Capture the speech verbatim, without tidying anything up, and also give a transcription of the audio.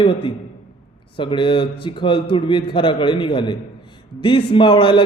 होती. सगळे चिखल तुडवीत घराकडे निघाले. दिस मावळायला.